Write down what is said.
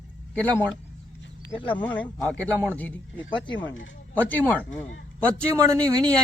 કેટલા મણ? કેટલા મણ એમ? હા, કેટલા મણ થઈ હતી? એ 25 મણ. 25 મણ. 25 મણની વીણી.